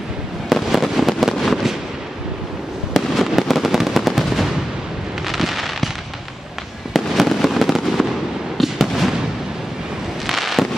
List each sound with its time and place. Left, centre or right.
0.6 s fireworks: centre
2.9 s fireworks: centre
6.9 s fireworks: centre
10.2 s fireworks: centre